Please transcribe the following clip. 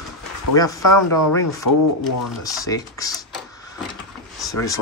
But we have found our ring 416. So it's